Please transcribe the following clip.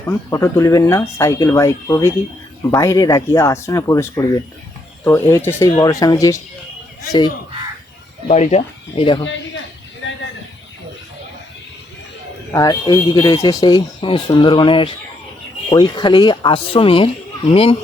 Photo তুলবেন না, cycle bike প্রভৃতি বাইরে রাখিয়া আশ্রমে প্রবেশ করবেন। তো এই হচ্ছে সেই বড় স্বামীজির সেই বাড়িটা, এই দেখো। আর এই দিকে রয়েছে সেই সুন্দরবনের কৈখালী আশ্রমের মেন।